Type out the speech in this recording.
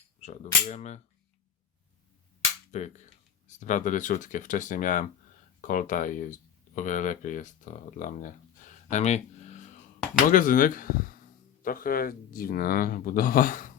Przeładowujemy. Pyk. Jest naprawdę leciutkie. Wcześniej miałem Colta i jest o wiele lepiej jest to dla mnie. Przynajmniej magazynek. Trochę dziwna budowa.